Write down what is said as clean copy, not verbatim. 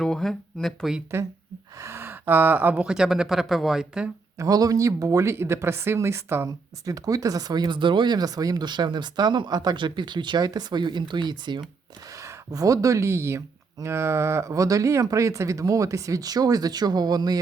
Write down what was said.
Друге, не пийте, або хоча б не перепивайте. Головні болі і депресивний стан. Слідкуйте за своїм здоров'ям, за своїм душевним станом, а також підключайте свою інтуїцію. Водолії. Водоліям прийдеться відмовитись від чогось, до чого вони